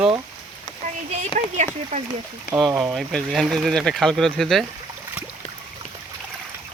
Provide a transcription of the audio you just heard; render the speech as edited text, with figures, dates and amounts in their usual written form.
এই যে এই পাশ দিয়ে আসো, এই পাশ দিয়ে আসো। ও, এই পাশে এখান থেকে যদি একটা খাল করে থুয়ে দেয়।